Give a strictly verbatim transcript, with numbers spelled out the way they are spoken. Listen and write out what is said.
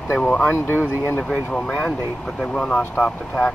They will undo the individual mandate, but they will not stop the tax.